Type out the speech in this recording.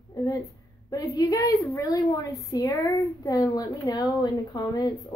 events. But if you guys really want to see her, then let me know in the comments.